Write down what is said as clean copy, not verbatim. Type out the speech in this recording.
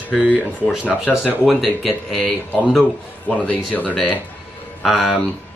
2 and 4 snapshots. Now Owen did get a hundo one of these the other day.